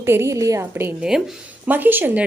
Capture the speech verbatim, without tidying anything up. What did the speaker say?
தெரியலையே அப்படின்னு மகேஷ் அந்த.